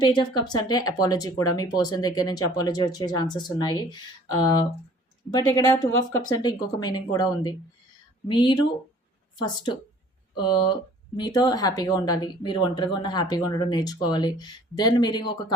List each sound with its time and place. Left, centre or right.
0.0 s speech: centre
10.3 s speech: centre